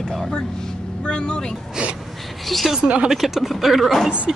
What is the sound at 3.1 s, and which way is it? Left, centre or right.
Speech, centre.